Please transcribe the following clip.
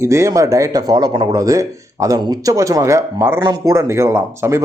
இதே மாதிரி டயட்டை ஃபாலோ பண்ணக்கூடாது. அதன் உச்சபட்சமாக மரணம் கூட நிகழலாம். சமீப